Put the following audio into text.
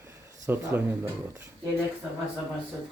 Satılan yerler vardır. Gerek sabah sabah.